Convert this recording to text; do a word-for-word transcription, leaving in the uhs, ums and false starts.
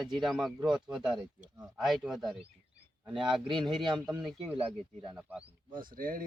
જીરામાં growth વધારે થયો, હા. હાઈટ વધારે થઈ અને આ ગ્રીન હરિયામ તમને કેવી લાગે જીરાના પાકની? બસ રેડી.